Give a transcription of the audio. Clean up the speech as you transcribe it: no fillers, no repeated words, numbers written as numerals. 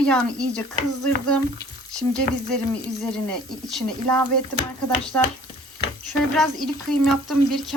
Yağını iyice kızdırdım. Şimdi cevizlerimi içine ilave ettim arkadaşlar. Şöyle biraz iri kıyım yaptım. Bir